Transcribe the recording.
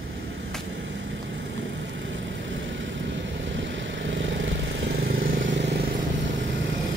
(no speech)